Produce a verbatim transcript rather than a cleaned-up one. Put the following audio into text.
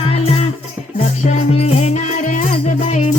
लक्ष्मी येणार आज बाई.